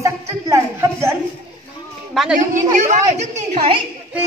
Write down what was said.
Sắc rất là hấp dẫn. Ban tổ chức nhìn thấy Như ban tổ chức nhìn thấy.